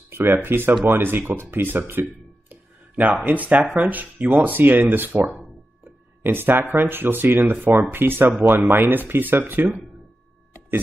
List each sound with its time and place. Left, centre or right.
0.1 s speech: right
2.5 s a sound: right
3.3 s speech: right